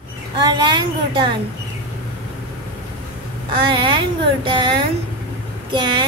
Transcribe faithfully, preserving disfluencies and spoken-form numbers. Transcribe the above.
Orangutan. Orangutan can.